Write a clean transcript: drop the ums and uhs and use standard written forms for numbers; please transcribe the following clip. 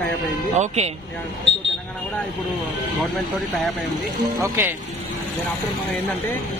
Tie up అయింది. Okay. So Telangana కూడా ఇప్పుడు గవర్నమెంట్ తోటి టైఅప్ అయింది. Okay. Then after మనం ఏంటంటే